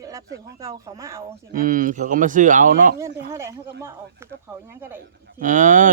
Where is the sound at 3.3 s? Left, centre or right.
Centre.